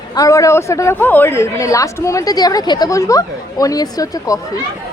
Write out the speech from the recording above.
আমার বড় অবস্থাটা দেখো, ওর মানে লাস্ট মোমেন্টে যে আমরা খেতে বসবো, ও নিয়ে এসছে হচ্ছে কফি।